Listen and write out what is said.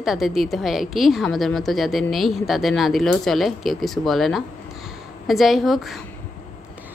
তাদের দিতে হয় আর কি, আমাদের মতো যাদের নেই তাদের না দিলেও চলে, কেউ কিছু বলে না। যাই হোক।